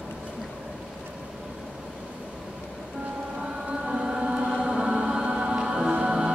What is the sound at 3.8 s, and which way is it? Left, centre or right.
Music, right.